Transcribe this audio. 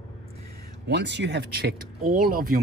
Once you have checked all of your